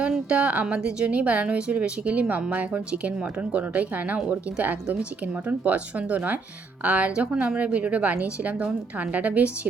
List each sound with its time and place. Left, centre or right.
0.1 s a woman's voice: right